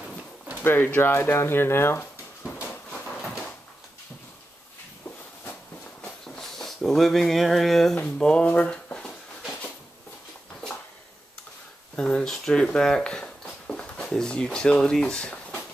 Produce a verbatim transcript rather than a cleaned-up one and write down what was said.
Very dry down here now. The living area and bar. And then straight back is utilities.